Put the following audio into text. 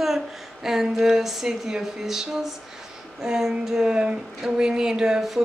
And city officials, and we need a food.